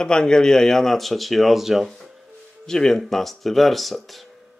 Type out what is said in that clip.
Ewangelia Jana, 3 rozdział, 19 werset.